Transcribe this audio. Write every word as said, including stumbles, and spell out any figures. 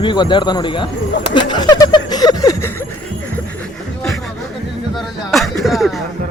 ಈಗ ಒದ್ದಾಡ್ತಾ ನೋಡಿ ಈಗ.